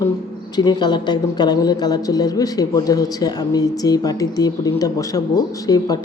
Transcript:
চিনির কালারটা একদম ক্যারামেলের কালার চলে আসবে, সেই পর্যায়ে হচ্ছে আমি যেই বাটি দিয়ে পুডিংটা বসাবো সেই বাটি।